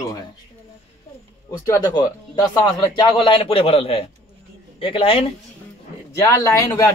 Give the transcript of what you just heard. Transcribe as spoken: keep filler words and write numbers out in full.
है। उसके बाद देखो दशांश मतलब क्या गो लाइन पूरे भरल है, एक लाइन जा लाइन वह।